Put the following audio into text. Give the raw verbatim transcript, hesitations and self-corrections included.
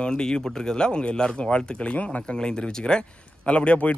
வந்து ஈடுபட்டிருக்கிறதுல உங்கள் எல்லாருக்கும் வாழ்த்துக்களையும் வணக்கங்களையும் தெரிவிச்சுக்கிறேன். நல்லபடியாக போயிட்டு.